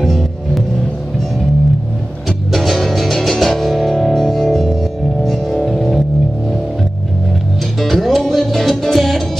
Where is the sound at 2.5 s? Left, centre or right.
Centre.